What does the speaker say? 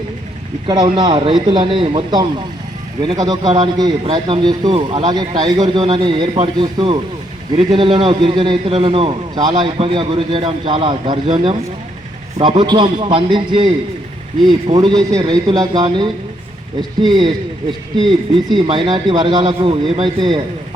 ఇక్కడ ఉన్న రైతులని మొత్తం వెనుకదొక్కడానికి ప్రయత్నం చేస్తూ, అలాగే టైగర్ జోన్ అని ఏర్పాటు చేస్తూ గిరిజనులను, గిరిజనేతరులను చాలా ఇబ్బందిగా గురి చేయడం చాలా దౌర్జన్యం. ప్రభుత్వం స్పందించి ఈ పోడు చేసే రైతులకు కానీ, ST, BC, minority వర్గాలకు ఏమైతే